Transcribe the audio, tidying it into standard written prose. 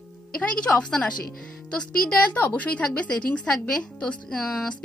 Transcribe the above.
এখানে কিছু অপশান আসে। তো স্পিড ডায়াল তো অবশ্যই থাকবে, সেটিংস থাকবে। তো।